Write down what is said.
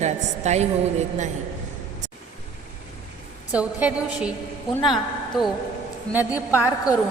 स्थायी होऊ देत नाही. चौथ्या दिवशी पुन्हा तो नदी पार करून.